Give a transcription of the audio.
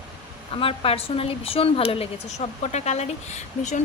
আমার পার্সোনালি ভীষণ ভালো লেগেছে, সবকটা কালারই ভীষণ।